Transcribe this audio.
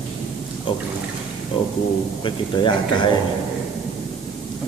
ʻOku ʻikai ke toe ʻi ai ha taha ia.